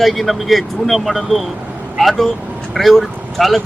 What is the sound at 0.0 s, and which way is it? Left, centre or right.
Speech, centre.